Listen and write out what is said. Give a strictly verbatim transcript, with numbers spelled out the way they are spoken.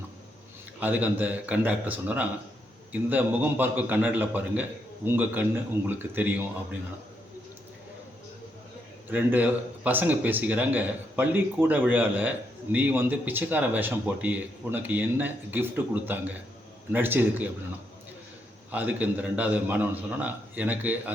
அதுக்கு அந்த கண் டாக்டர் சொன்னாராம், இந்த முகம் பார்க்கும் கண்ணாடியில் பாருங்கள், உங்கள் கண் உங்களுக்கு தெரியும் அப்படின்னா. ரெண்டு பசங்க பேசிக்கிறாங்க, பள்ளிக்கூட விழாவில் நீ வந்து பிச்சைக்கார வேஷம் போட்டியே, உனக்கு என்ன கிஃப்ட்டு கொடுத்தாங்க நடித்ததுக்கு அப்படின்னா. அதுக்கு இந்த ரெண்டாவது மாணவன் சொன்னான்னா, எனக்கு.